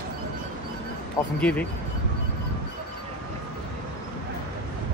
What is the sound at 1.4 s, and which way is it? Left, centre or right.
Speech, centre.